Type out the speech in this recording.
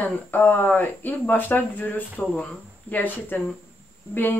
İlk başta dürüst olun. Gerçekten. Ben